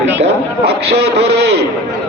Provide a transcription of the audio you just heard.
Akshay Thorave.